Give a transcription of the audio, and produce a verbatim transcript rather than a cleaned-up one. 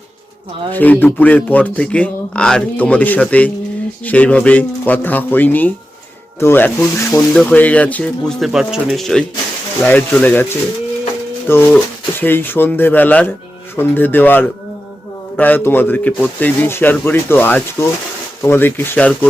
সেই দুপুরের পর থেকে আর তোমাদের সাথে সেইভাবে কথা হয়নি। তো এখন সন্ধে হয়ে গেছে, বুঝতে পারছো নিশ্চয়ই, লাইট চলে গেছে। তো সেই সন্ধেবেলার সন্ধে দেওয়ার প্রায় তোমাদেরকে প্রত্যেক দিন শেয়ার করি, তো আজকেও তোমাদেরকে শেয়ার করব।